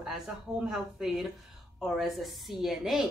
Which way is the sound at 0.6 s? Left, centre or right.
Centre.